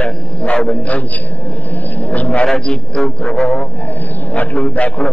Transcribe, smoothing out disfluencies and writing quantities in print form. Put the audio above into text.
વાવ બંધાઈ છે. પછી મહારાજી તો કહો, આટલો દાખલો.